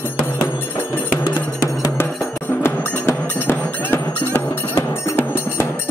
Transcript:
(no speech)